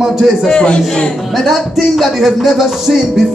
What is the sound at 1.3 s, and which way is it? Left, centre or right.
Music, centre.